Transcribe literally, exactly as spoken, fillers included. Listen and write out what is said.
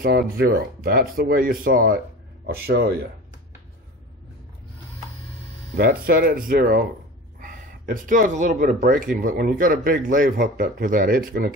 On zero. That's the way you saw it. I'll show you. That's set at zero. It still has a little bit of braking, but when you got a big lathe hooked up to that, it's gonna